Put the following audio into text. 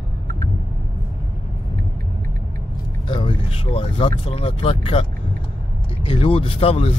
Evo vidiš, ova je zatvorena traka i ljudi stavili